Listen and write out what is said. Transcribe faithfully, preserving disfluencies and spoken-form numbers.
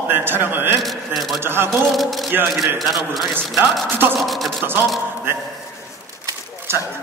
네, 촬영을 네, 먼저 하고 이야기를 나눠보도록 하겠습니다. 붙어서, 네, 붙어서. 네. 자.